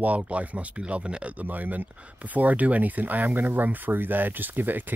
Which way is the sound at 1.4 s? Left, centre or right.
Right.